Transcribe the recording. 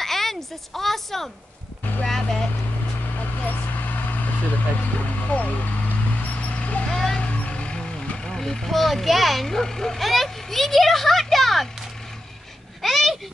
Ends. That's awesome. Grab it like this. I should have extra. Pull. And you pull again, and then you get a hot dog. And then